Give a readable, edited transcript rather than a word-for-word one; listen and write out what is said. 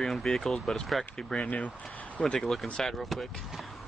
Pre-owned vehicles, but it's practically brand new. I'm gonna take a look inside real quick.